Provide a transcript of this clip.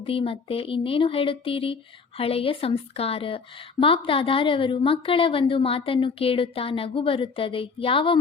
ಮತ್ತೆ ಇನ್ನೇನು ಹೇಳುತ್ತೀರಿ? ಹಳೆಯ ಸಂಸ್ಕಾರ. ಬಾಪ್ದಾದಾರವರು ಮಕ್ಕಳ ಒಂದು ಮಾತನ್ನು ಕೇಳುತ್ತಾ ನಗು ಬರುತ್ತದೆ. ಯಾವ